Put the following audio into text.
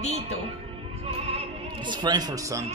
It's French for Sunday.